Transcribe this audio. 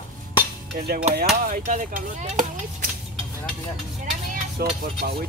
El de guayaba, ahí está de calote. Todo por Pahuito.